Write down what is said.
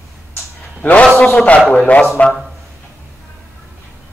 Loss શું શું થતું હોય લોસમાં?